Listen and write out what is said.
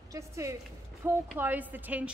Just to pull close the tension.